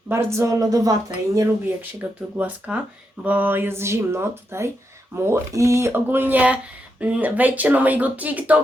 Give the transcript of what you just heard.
Bardzo lodowate i nie lubi, jak się go tu głaska, bo jest zimno tutaj mu. I ogólnie wejdźcie na mojego TikToka.